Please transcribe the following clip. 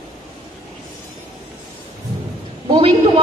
Moving to